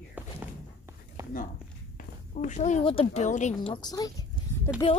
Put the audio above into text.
No. I'll show you what the building looks like. The building.